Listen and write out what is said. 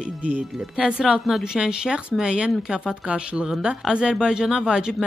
iddia edilib. Təsir altına düşən şəxs müəyyən mükafat qarşılığında Azərbaycana vacib.